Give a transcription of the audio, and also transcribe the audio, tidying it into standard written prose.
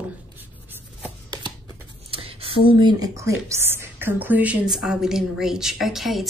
Full moon eclipse. Conclusions are within reach. Okay, it's